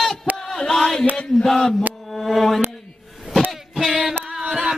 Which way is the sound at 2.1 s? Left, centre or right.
Centre.